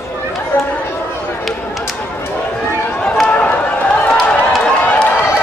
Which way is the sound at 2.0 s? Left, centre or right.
Left.